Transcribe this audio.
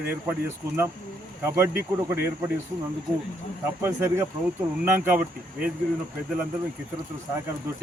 ఏర్పాటు చేసుకుందాం. కబడ్డీ కూడా ఒకటి ఏర్పాటు చేసుకుందాం. అందుకు తప్పనిసరిగా ప్రభుత్వం ఉన్నాం కాబట్టి వేదిక మీద ఉన్న పెద్దలందరూ మీకు ఇతరత్ర సహకారంతో.